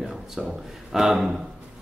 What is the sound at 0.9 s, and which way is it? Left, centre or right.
Speech, centre.